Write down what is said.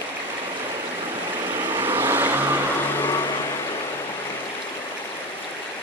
(no speech)